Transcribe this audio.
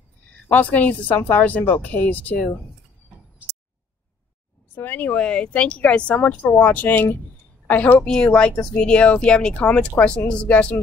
I'm also going to use the sunflowers in bouquets too. So anyway, thank you guys so much for watching. I hope you liked this video. If you have any comments, questions, suggestions,